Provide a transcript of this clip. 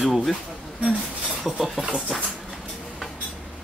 보게? 응.